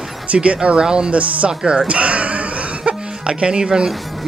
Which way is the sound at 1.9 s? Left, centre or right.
Right.